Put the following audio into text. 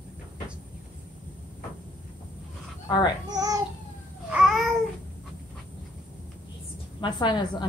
All right. My sign is